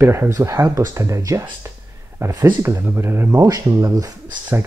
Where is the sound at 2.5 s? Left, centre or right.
Right.